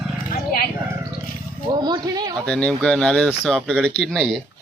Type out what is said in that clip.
आता नेमकं नाले आपल्याकडे किट नाही आहे.